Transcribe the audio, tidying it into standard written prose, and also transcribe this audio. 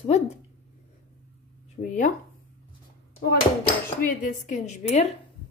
أسود شوية، وغادي ندير شوية ديال السكينجبير.